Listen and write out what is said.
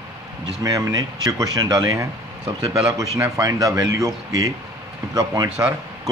जिसमें हमने 6 क्वेश्चन डाले हैं। सबसे पहला क्वेश्चन है find the value of k if the points are.